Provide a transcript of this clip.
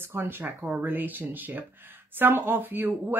Contract or relationship. Some of you,